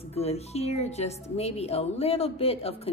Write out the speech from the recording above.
Good here, just maybe a little bit of